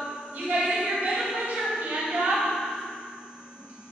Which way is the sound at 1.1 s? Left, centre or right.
Centre.